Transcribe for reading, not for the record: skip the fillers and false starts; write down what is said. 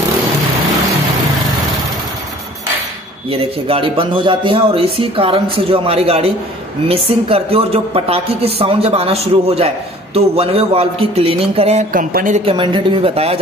ये देखिए गाड़ी बंद हो जाती है और इसी कारण से जो हमारी गाड़ी मिसिंग करती है। और जो पटाखे की साउंड जब आना शुरू हो जाए तो one way valve की क्लीनिंग करें। कंपनी रिकमेंडेड भी बताया।